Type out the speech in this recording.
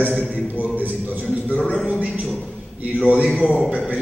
Este tipo de situaciones, pero lo hemos dicho y lo dijo Pepe.